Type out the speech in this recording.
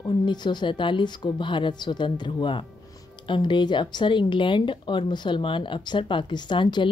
1947 को भारत स्वतंत्र हुआ। अंग्रेज अफसर इंग्लैंड और मुसलमान अफसर पाकिस्तान चले।